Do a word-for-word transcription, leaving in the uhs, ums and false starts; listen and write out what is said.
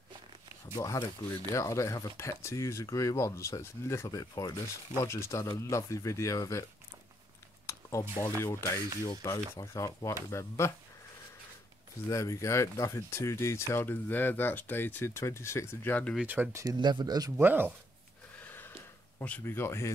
I've not had a groom yet. I don't have a pet to use a groom on, so it's a little bit pointless. Roger's done a lovely video of it on Molly or Daisy or both, I can't quite remember. So there we go, nothing too detailed in there. That's dated twenty-sixth of January twenty eleven as well. What have we got here?